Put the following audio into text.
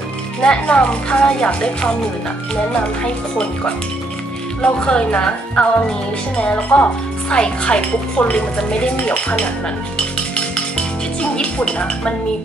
แนะนำถ้าอยากได้ความหนืดอะแนะนำให้คนก่อน เราเคยนะ เอาอันนี้ใช่ไหมแล้วก็ใส่ไข่ปุ๊บคนเลยมันจะไม่ได้เหนียวขนาดนั้น ที่จริงญี่ปุ่นนะมันมี